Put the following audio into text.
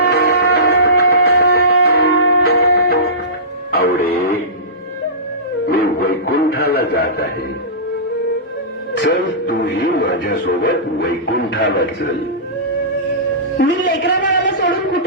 आवडे, मी वैकुंठाला जात आहे. चल, तूही माझ्यासोबत वैकुंठाला चल. मी लेकरा बाळाला सोडून कुठे?